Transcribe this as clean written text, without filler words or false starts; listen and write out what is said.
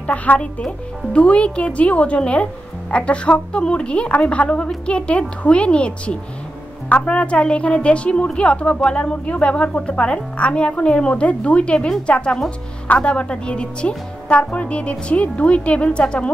একটা হাঁড়িতে 2 কেজি ওজনের একটা শক্ত মুরগি আমি ভালোভাবে কেটে ধুয়ে নিয়েছি। আপনারা চাইলে এখানে দেশি মুরগি অথবা ব্রয়লার মুরগিও ব্যবহার করতে পারেন। আমি এখন এর মধ্যে 2 টেবিল চা চামচ আদা বাটা দিয়ে দিচ্ছি। তারপরে দিয়ে দিচ্ছি 2 টেবিল চা চামচ।